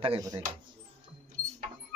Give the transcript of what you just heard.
Takai patai.